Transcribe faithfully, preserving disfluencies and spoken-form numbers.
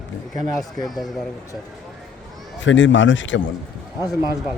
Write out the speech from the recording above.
এখানে আজকে দশ বারো বছর। ফেনীর মানুষ কেমন? আছে, মানুষ ভালো।